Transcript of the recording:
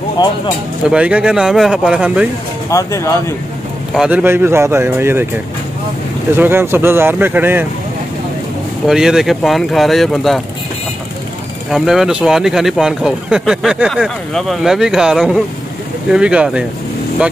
तो भाई का क्या नाम है पारा खान भाई? आदिल। आदिल। आदिल भाई भी साथ आए हुए हैं। ये देखें, इस वक्त हम सब्ज़ाज़ार में खड़े हैं और ये देखें पान खा रहा है ये बंदा। हमने मैं नसवार नहीं खानी, पान खाओ। मैं भी खा रहा हूँ, ये भी खा रहे हैं।